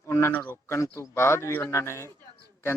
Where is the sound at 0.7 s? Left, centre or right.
Left.